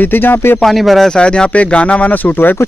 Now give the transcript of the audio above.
थी जहाँ पे ये पानी भरा है, शायद यहाँ पे गाना वाना शूट हुआ है कुछ।